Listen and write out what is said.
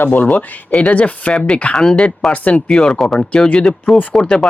বলবো, এটা যে fabric 100% pure cotton, কেউ যদি প্রুফ করতে পারে।